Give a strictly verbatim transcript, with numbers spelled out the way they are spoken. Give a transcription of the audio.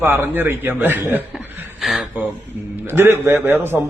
പറഞ്ഞറിയിക്കാൻ പറ്റില്ല. അപ്പൊ ഉം, ഇതില് വേ- വേറെ സംഭവം.